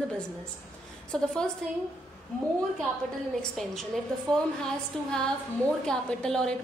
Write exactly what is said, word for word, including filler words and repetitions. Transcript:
The business. So the first thing, more capital and expansion. If the firm has to have more capital or it